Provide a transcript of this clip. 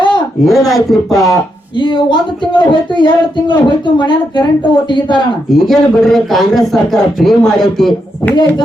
ಏನಾಯ್ತ್ರಿಪ್ಪ? ಈ ಒಂದ್ ತಿಂಗಳು ಹೋಯ್ತು, 2 ತಿಂಗಳು ಹೋಯ್ತು, ಮನ್ಯಾನ ಕರೆಂಟ್ ತೆಗಿತಾರಣ. ಈಗೇನ್ ಬಿಡ್ರಿ, ಕಾಂಗ್ರೆಸ್ ಸರ್ಕಾರ ಫ್ರೀ ಮಾಡೈತಿ. ಫ್ರೀ ಐತ.